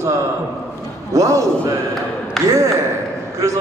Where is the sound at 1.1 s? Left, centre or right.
Right.